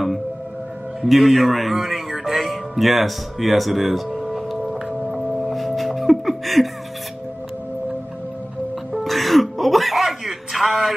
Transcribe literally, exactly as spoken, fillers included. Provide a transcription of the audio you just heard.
Give me your ring. Ruining your day? Yes, yes it is. Oh my. Are you tired?